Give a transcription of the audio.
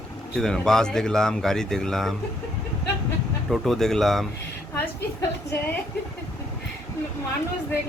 কি দেখলাম? বাস দেখলাম, গাড়ি দেখলাম, টোটো দেখলাম। হসপিটালে যায় মানুষ।